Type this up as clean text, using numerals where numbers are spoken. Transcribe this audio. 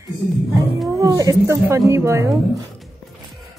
आयो, यस्तो फनी भयो।